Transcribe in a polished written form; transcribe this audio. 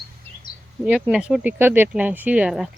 એકને છૂટી કરી દે એટલે અહીં સીળા રાખે.